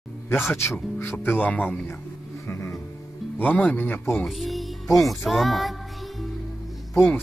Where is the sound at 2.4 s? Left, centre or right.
Left.